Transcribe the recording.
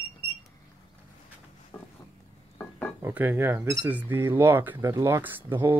Okay, yeah, this is the lock that locks the whole